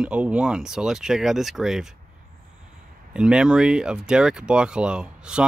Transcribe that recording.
01. So let's check out this grave. In memory of Derek Barkalow, son